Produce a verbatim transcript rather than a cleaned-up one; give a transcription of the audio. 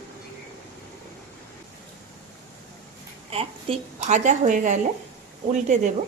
একদিক ভাজা হয়ে গেলে উল্টে দেব।